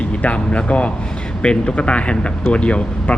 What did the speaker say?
สีดำแล้วก็เป็นตุ๊กตาแฮนด์แบบตัวเดียวประ